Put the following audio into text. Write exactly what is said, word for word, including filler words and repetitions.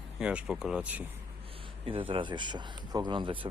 Ja już po kolacji. Idę teraz jeszcze pooglądać sobie.